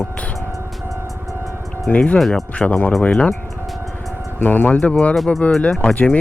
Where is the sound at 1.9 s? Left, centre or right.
Left.